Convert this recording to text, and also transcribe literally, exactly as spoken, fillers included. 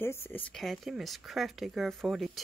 This is Kathy, Miss Crafty Girl forty-two.